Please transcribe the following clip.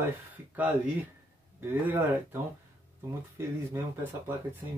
Vai ficar ali, beleza, galera? Então, tô muito feliz mesmo com essa placa de 100